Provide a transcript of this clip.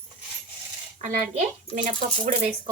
అలాగే మినప్పప్పు కూడా వేసుకోవాలి.